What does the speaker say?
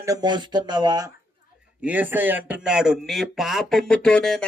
మోస్తున్నావా? యేసయ్య అంటున్నాడు, నీ పాపముతోనే.